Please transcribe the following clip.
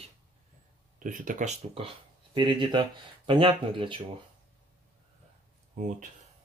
То есть вот такая штука. Спереди-то понятно для чего. Вот.